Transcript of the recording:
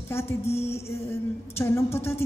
Cercate di, cioè non portate.